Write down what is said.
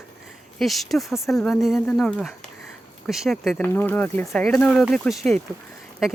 ಎಷ್ಟು ಫಸಲು ಬಂದಿದೆ ಅಂತ ನೋಡುವ. ಖುಷಿ ಆಗ್ತಾಯಿತ್ತು ನೋಡುವಾಗಲೇ, ಸೈಡ್ ನೋಡುವಾಗಲೇ ಖುಷಿ ಆಯಿತು. ಯಾಕೆ.